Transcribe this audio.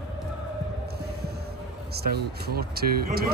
Still 4-2 to